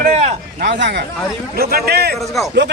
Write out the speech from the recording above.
नाव सांगा. लोखंडे.